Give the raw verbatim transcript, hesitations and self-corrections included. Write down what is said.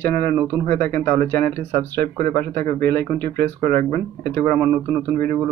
চ্যানেলে নতুন হয়ে থাকেন তাহলে চ্যানেলটি সাবস্ক্রাইব করে পাশে থাকা বেল আইকনটি প্রেস করে রাখবেন, এতে করে আমার নতুন নতুন ভিডিওগুলো।